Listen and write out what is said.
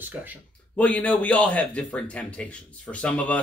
Discussion. Well, you know, we all have different temptations. For some of us,